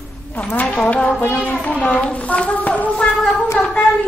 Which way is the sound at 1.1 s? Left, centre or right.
Left.